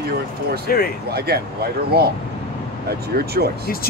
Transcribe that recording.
You're enforcing. Period. Again, right or wrong. That's your choice. He's